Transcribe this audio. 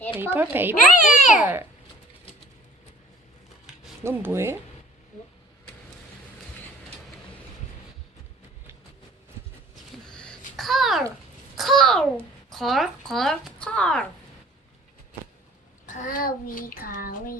Paper, paper, paper. 넌 뭐해? Car, car, car, car, car. 가위, 가위.